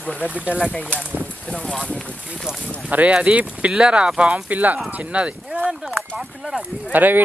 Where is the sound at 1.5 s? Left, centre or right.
Centre.